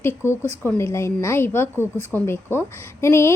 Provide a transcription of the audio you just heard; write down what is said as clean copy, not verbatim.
ಕೂಗಿಸ್ಕೊಂಡಿಲ್ಲ ಇನ್ನು, ಇವಾಗ ಕೂಗಿಸ್ಕೊಬೇಕು. ನಾನು.